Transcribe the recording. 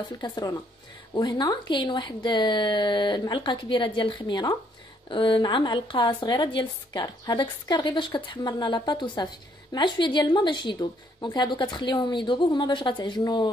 الكاسرونه. وهنا كاين واحد المعلقة كبيرة ديال الخميره مع معلقه صغيرة ديال السكر. هذاك السكر غير باش كتحمرنا la pâte وصافي، مع شوية ديال الماء باش يذوب. Donc هادو كتخليهم يذوبوا هما باش غتعجنوا.